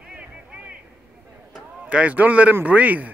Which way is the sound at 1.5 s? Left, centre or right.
Centre.